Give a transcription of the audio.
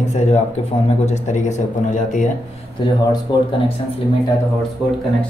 से जो आपके फ़ोन में कुछ इस तरीके से ओपन हो जाती है। तो जो hotspot connection limit है, तो हॉटस्पॉट कनेक्शन।